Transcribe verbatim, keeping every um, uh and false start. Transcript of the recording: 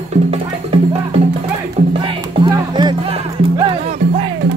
Hey, hey, hey, hey.